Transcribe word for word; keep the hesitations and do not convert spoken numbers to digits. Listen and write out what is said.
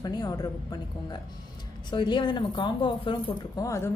பண்ணி order book பண்ணிக்கோங்க. So இதுலேயே வந்து நம்ம காம்போ ஆஃபரும் போட்டிருக்கோம். அதுவுமே.